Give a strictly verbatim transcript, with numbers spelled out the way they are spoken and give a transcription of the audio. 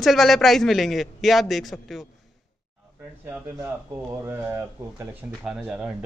Wholesale वाले price मिलेंगे, ये आप देख सकते हो। फ्रेंड्स यहाँ पे मैं आपको और आपको कलेक्शन दिखाने जा रहा हूँ।